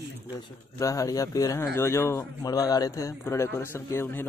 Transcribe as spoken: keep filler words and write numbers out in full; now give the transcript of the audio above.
पूरा हड़िया पेड़ हैं, जो जो मड़वा गाड़े थे पूरा डेकोरेशन किए उन्हीं।